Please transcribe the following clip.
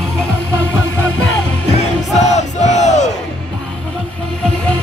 김성수!